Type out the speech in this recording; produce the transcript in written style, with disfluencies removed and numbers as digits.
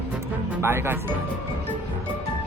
맑아지는.